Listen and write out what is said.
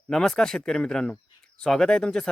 नमस्कार शेतकरी मित्रांनो, स्वागत आहे तुमचे.